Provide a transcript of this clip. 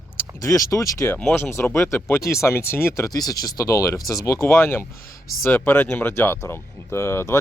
Дві штучки можемо зробити по тій самій ціні 3100 доларів. Це з блокуванням, з переднім радіатором.